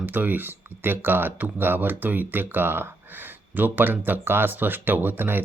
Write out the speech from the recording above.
थांबतोय इथे का? तू घाबरतोय इथे का? जोपर्यंत का स्पष्ट होत नाही.